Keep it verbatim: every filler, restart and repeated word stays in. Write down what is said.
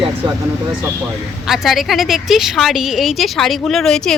একশো আটান্ন টাকা সব পাওয়া যায়। আচ্ছা, আর এখানে দেখছি শাড়ি, এই যে শাড়িগুলো রয়েছে।